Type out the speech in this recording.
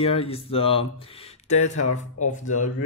Here is the data of the